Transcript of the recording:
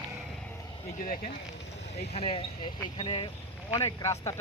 এই যে দেখেন, এইখানে অনেক রাস্তাটা।